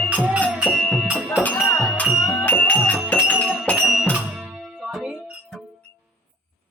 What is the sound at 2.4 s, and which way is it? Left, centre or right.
Music, left.